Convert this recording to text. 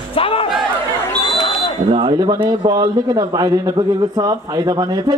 र अहिले भने बल निकै नै बाहिर पुगेको छ, फाइदा भने।